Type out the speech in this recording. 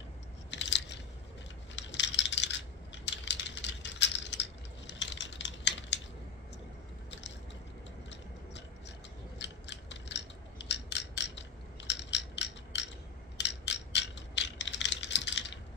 (no speech)